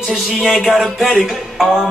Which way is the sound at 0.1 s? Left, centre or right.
Centre.